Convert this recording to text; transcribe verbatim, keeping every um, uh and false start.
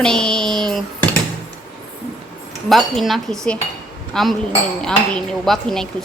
આપણે બાફી નાખી છે આંબલીને આંબલીને એવું બાફી નાખ્યું.